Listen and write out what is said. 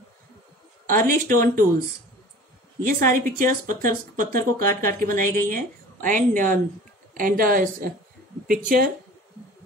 Early stone tools, ये सारी pictures पत्थर को काट काट के बनाई गई हैं। And the picture.